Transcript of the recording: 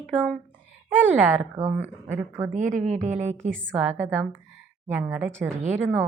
എല്ലാവർക്കും ഒരു പുതിയൊരു വീഡിയോയിലേക്ക് സ്വാഗതം. ഞങ്ങളുടെ ചെറിയൊരു